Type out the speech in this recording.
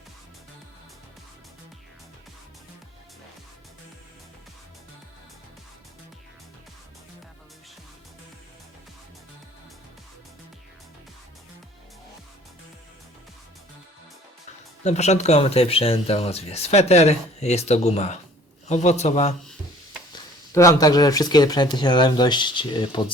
Na początku mamy tutaj przynętę o nazwie sweter. Jest to guma owocowa. Dodam także, że wszystkie przynęty się nadają dość pod